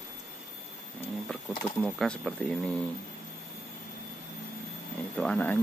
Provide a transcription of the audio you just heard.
Ini perkutut muka seperti ini. Itu anaknya.